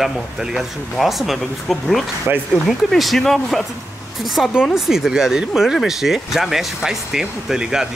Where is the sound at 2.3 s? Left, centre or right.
Right.